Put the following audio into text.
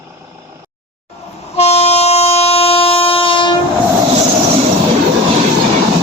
(no speech)